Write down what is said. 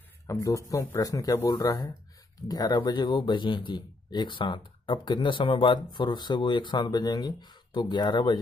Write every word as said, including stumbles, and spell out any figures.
अब दोस्तों प्रश्न क्या बोल रहा है, ग्यारह बजे वो बजी थी एक साथ, अब कितने समय बाद फिर से वो एक साथ बजेंगी, तो ग्यारह बजे।